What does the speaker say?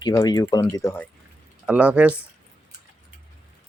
কীভাবে ইউ কলম দিতে হয়। আল্লাহ হাফেজ।